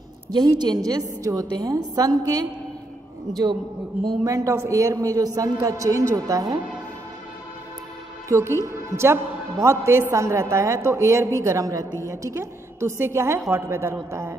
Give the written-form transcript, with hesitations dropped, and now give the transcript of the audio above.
यही चेंजेस जो होते हैं सन के, जो movement of air में जो सन का चेंज होता है, क्योंकि जब बहुत तेज़ सन रहता है तो एयर भी गर्म रहती है, ठीक है, तो उससे क्या है, हॉट वेदर होता है।